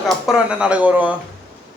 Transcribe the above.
அப்புறம் என்ன நாடகம் வரும்?